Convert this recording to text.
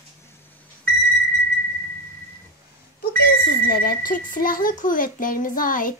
Bugün sizlere Türk Silahlı Kuvvetlerimize ait